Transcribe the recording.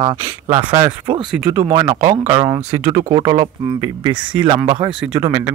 লাচা এস্পো। চিজুটো মই নকওঁ, কাৰণ চিজুটো কোট অলপ বেছি লাম্বা হয়, চিজুটো মেইনটেইন।